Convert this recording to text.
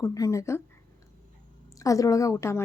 ಗುಂಡಣ್ಣಗೆ. ಅದ್ರೊಳಗೆ ಊಟ.